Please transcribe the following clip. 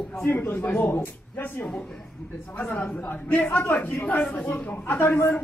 チームとしても野心を持って必ず。で、あとは切り替えのところとかも当たり前の。